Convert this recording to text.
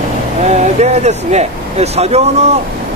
でですね、車両の